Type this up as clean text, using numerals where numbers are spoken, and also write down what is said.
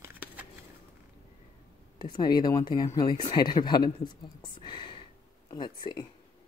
This might be the one thing I'm really excited about in this box. Let's see.